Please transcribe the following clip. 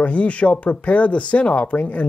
He shall prepare the sin offering and